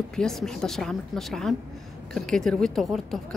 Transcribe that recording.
Pièces من 11 عام ل 12 عام كان كيدير 8 اورو، ردوه.